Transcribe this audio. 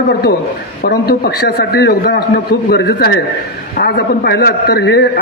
करतो, परंतु पक्षासाठी योगदान असणं खूप गरजेचं आहे. आज आपण पाहिलं तर हे.